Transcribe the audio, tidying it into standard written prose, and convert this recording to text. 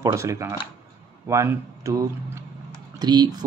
போட சொல்லியிருக்காங்க. 1 2 3.